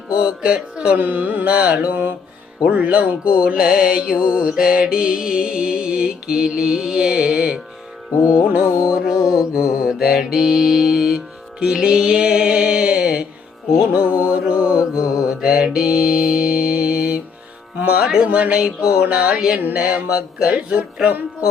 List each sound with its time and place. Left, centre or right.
0.1 s music: right
0.9 s carnatic music: right
1.5 s music: right
3.6 s music: centre
4.2 s music: right
8.9 s music: centre
11.6 s music: centre
15.3 s mantra: centre
17.8 s music: centre
19.5 s carnatic music: right
19.8 s music: right